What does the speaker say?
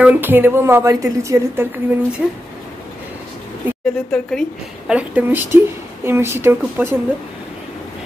এখন খেয়ে নেবো। মা বাড়িতে লুচি আলুর তরকারি বানিয়েছে, লুচি আলুর তরকারি আর একটা মিষ্টি। এই মিষ্টিটা আমার খুব পছন্দ।